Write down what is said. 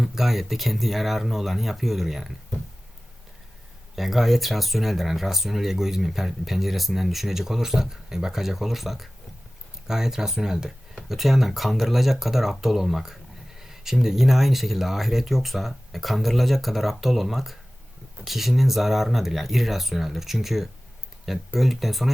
Gayet de kendi yararına olanı yapıyordur yani. Yani gayet rasyoneldir. Yani rasyonel egoizmin penceresinden düşünecek olursak, bakacak olursak gayet rasyoneldir. Öte yandan kandırılacak kadar aptal olmak. Şimdi yine aynı şekilde ahiret yoksa kandırılacak kadar aptal olmak kişinin zararınadır. Yani irrasyoneldir. Çünkü yani öldükten sonra